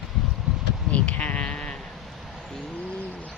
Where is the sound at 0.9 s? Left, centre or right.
Centre.